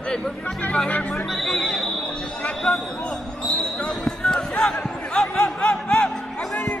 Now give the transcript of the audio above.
Hey, move your feet right here. Move your feet. Get comfortable. Up, up, up, up. I'm ready.